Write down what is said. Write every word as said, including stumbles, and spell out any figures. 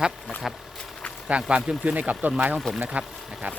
ครับนะครับ สร้างความชุ่มชื้นให้กับต้นไม้ของผมนะครับนะครับ